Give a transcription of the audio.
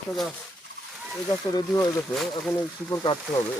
গাছ, এই গাছটা রেডি হয়ে গেছে, এখন এই শিকড় কাটতে হবে।